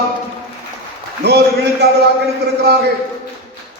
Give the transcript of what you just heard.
100 விழுக்காடு வாக்களித்திருக்கிறார்கள்.